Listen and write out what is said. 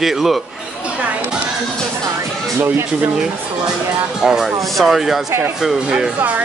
Get look. Guys, I'm so sorry. No YouTube in here? Store, yeah. All right. Sorry guys, can't film here.